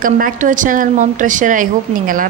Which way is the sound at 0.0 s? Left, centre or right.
Right.